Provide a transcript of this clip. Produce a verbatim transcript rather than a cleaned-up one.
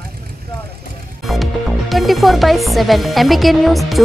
Twenty four by seven M B K news.